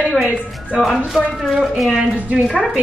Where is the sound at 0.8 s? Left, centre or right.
Centre.